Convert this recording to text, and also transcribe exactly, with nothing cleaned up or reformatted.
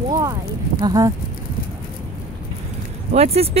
Why? Uh-huh. What's this big?